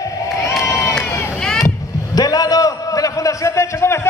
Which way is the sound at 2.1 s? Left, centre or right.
Left.